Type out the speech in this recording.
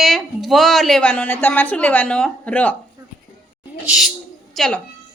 વ લેવાનો ને તમારે શું લેવાનો? ર. ચલો.